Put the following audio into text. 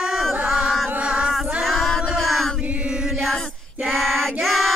Ladvas, ladvan kyläs, kägä.